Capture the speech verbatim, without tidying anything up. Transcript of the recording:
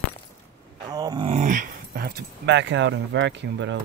Um, I have to back out and vacuum, but I was